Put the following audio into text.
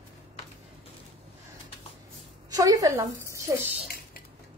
সরিয়ে ফেললাম, শেষ।